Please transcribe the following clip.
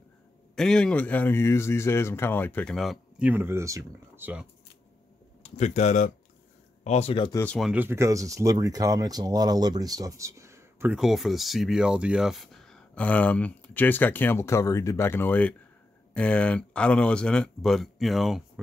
Anything with Adam Hughes these days, I'm kind of like picking up, even if it is Superman. So pick that up. Also got this one just because it's Liberty Comics and a lot of Liberty stuff is pretty cool for the CBLDF. J. Scott Campbell cover he did back in 08. And I don't know what's in it, but, you know,